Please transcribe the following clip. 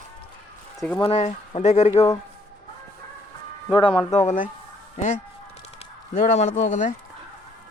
Chicken മോനെ, വണ്ടിയെ കയറിക്കോ. എന്തോടാ മണത്ത് നോക്കുന്നേ? എന്തോടാ മണത്ത് നോക്കുന്നേ?